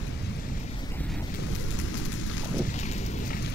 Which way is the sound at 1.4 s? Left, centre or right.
Left.